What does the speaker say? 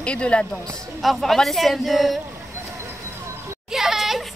Et de la danse. Au revoir les CM2.